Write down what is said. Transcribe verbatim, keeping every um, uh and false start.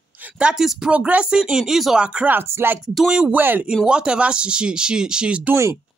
that is progressing in his or her craft, like doing well in whatever she, she, she, she's doing.